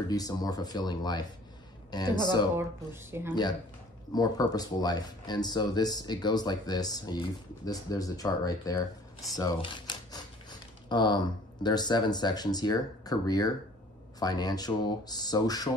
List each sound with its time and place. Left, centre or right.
0.1 s speech: centre
2.5 s speech: centre
4.1 s speech: centre
9.3 s a sound: centre
11.6 s speech: centre